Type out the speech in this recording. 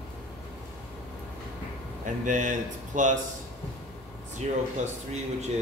And then it's plus 0 plus 3, which